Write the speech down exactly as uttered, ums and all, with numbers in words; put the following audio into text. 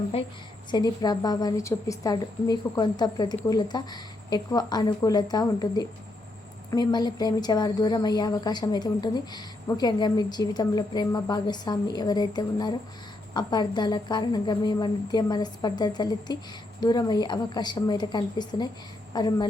పై శని ప్రభావాన్ని చూపిస్తాడు. మీకు కొంత ప్రతికూలత, ఎక్కువ అనుకూలత ఉంటుంది. మిమ్మల్ని ప్రేమించే వారు దూరం అయ్యే అవకాశం అయితే ఉంటుంది. ముఖ్యంగా మీ జీవితంలో ప్రేమ భాగస్వామి ఎవరైతే ఉన్నారో అపార్థాల కారణంగా మీ మధ్య మనస్పర్ధలు తలెత్తి దూరం అయ్యే అవకాశం అయితే కనిపిస్తున్నాయి. వారు.